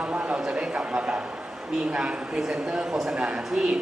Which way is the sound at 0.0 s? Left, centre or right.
Centre.